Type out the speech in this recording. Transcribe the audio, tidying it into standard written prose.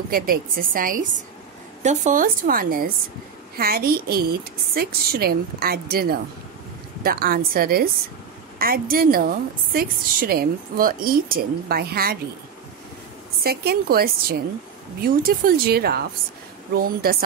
Look at the exercise. The first one is Harry ate 6 shrimp at dinner. The answer is, at dinner, 6 shrimp were eaten by Harry. Second question, beautiful giraffes roamed the